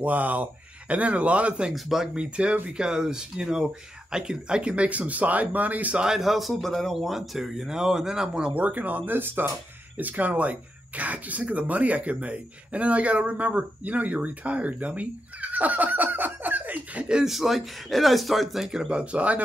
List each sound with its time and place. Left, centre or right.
0.0 s speech: right
1.7 s a man's voice: centre
2.1 s speech: right
6.1 s speech: centre; by 17.0 s right
17.0 s speech: centre
17.3 s a man's voice: centre
18.7 s speech: centre